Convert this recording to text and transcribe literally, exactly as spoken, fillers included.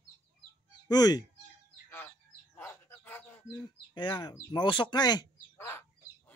Uy! Kaya mausok nga eh.